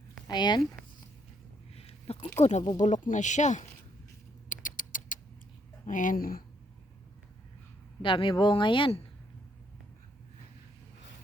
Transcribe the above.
Ayan. Naku, nabubulok na siya. Ayan. Dami bunga yan.